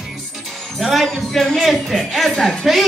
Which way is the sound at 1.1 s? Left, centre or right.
Centre.